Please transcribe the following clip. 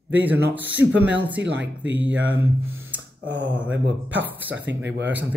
These are not super melty like the, they were puffs, I think they were, something.